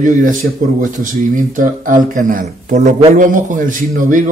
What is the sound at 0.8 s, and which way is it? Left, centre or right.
Speech, right.